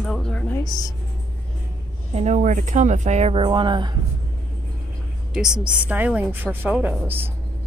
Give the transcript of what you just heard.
Those are nice. I know where to come if I ever want to do some styling for photos.